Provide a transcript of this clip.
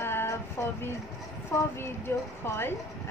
For video call.